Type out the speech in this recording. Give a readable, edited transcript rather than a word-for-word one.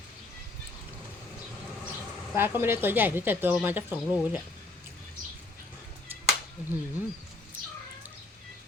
ปลาก็ไม่ได้ตัวใหญ่แต่ตัวประมาณสัก2 โลเนี่ย อื้อหือ